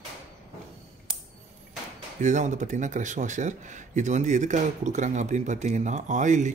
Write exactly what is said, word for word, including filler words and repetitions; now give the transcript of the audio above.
இதுதான் வந்து பார்த்திங்கன்னா க்ரஷ் வாஷர். இது வந்து எதுக்காக கொடுக்குறாங்க அப்படின்னு பார்த்தீங்கன்னா ஆயில்.